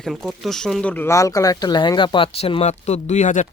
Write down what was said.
দেখেন কত সুন্দর লাল কালার একটা লেহেঙ্গা পাচ্ছেন মাত্র 2000।